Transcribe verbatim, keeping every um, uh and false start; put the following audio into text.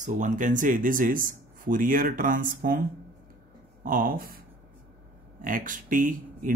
So one can say this is Fourier transform of xt.